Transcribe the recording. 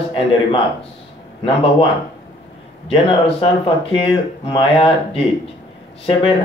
And remarks. Number 1, General Salva Kiir Mayardit, 7.